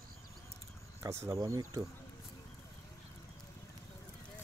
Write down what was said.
কাছে যাবো আমি একটু।